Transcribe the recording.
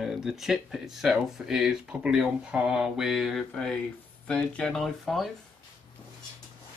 The chip itself is probably on par with a 3rd gen i5.